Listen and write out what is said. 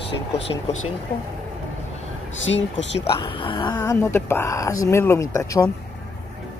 5, 5, 5. 5, 5. Ah, no te pases, míralo, mi tachón.